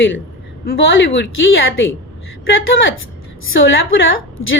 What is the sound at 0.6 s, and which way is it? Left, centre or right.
A woman's voice, left.